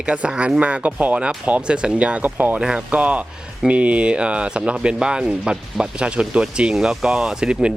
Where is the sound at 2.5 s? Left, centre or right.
Centre.